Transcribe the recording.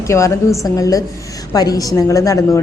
മിക്കവാറും ദിവസങ്ങളിൽ പരീക്ഷണങ്ങൾ.